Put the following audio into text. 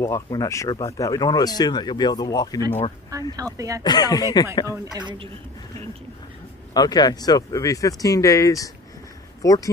Walk. We're not sure about that. We don't want to assume that you'll be able to walk anymore. I'm healthy. I think I'll make my own energy. Thank you. Okay, so it'll be 15 days, 14.